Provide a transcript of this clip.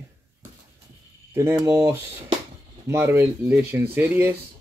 Tenemos Marvel Legends Series.